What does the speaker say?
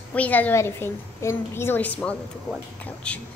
Reese has anything, and he's already small enough to go on the couch.